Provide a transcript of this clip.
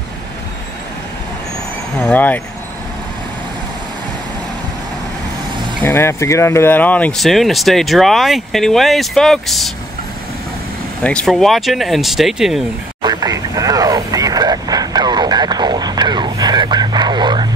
All right. Gonna have to get under that awning soon to stay dry. Anyways, folks, thanks for watching and stay tuned. Repeat, no defects. Total axles 2, 6, 4.